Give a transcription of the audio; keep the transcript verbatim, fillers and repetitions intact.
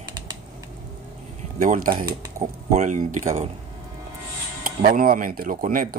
De voltaje por el indicador. Vamos nuevamente, lo conecto.